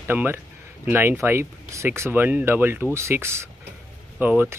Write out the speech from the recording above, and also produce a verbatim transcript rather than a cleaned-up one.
Number nine five six one double two six और।